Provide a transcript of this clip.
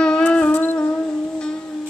(no speech)